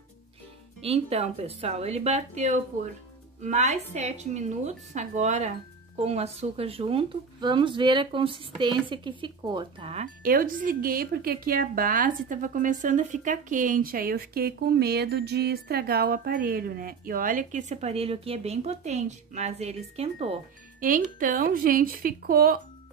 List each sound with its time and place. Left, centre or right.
0.8 s speech: right